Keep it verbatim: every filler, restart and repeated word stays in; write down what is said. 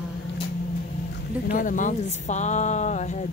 Look at And all the mountains far ahead.